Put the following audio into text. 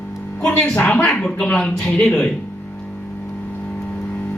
คุณยังสามารถหมดกำลังใจได้เลย